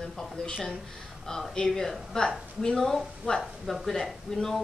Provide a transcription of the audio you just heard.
Population area. But we know what we're good at. We know